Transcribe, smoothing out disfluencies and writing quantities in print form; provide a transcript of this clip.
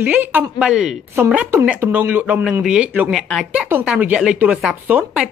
លាយអំបិល។ សម្រាប់ទំនាក់ទំនងលក់ដុំនិងរាយ លោកអ្នកអាចទាក់ទងតាមរយៈលេខទូរស័ព្ទ។